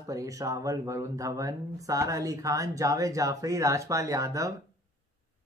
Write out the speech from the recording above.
Paresh Rawal, Varun Dhawan, Sara Ali Khan, Javed Jafri, Rajpal Yadav.